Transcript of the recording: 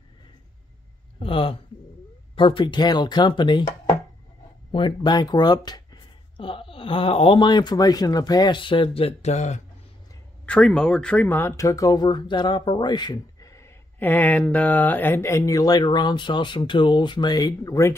Perfect Handle Company went bankrupt. All my information in the past said that Trimo or Tremont took over that operation. And you later on saw some tools made,